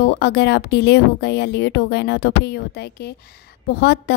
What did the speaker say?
तो अगर आप डिले हो गए या लेट हो गए ना तो फिर ये होता है कि बहुत।